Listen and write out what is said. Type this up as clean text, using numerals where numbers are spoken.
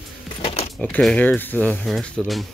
Okay, here's the rest of them.